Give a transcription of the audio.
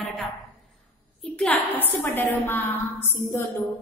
ఇట్లా కష్టపడ్డారు మా సింధోళ్ళు.